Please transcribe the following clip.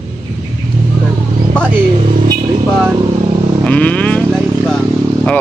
Pae, riban, lain ba?